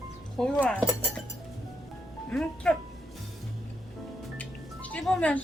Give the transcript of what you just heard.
고소해. 씹으면.